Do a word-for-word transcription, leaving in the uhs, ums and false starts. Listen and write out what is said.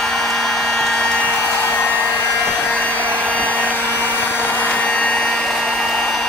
(no speech)